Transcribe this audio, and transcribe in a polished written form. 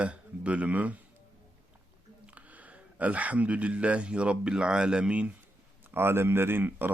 Bölümü. Elhamdülillahi Rabbil alemin. Alemlerin